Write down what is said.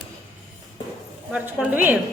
ಮರ್ಚ್ಕೊಂಡ್ವಿ.